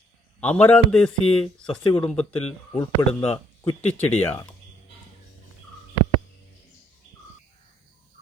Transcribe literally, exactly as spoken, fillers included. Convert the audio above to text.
അമരാന്തേസിയെ സസ്യകുടുംബത്തിൽ ഉൾപ്പെടുന്ന കുറ്റിച്ചെടിയാണ്.